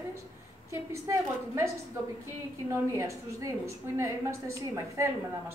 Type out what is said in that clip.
Και πιστεύω ότι μέσα στην τοπική κοινωνία, στους δήμους που είμαστε σύμμαχοι, θέλουμε να μας